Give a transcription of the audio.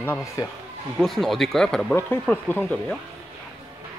남았어요. 이곳은 어딜까요? 바로 토이플러스 구성점이에요.